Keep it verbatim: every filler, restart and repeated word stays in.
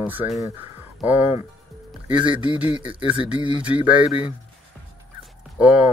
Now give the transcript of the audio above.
I'm saying? Um, is it D G? Is it D D G, baby? Um.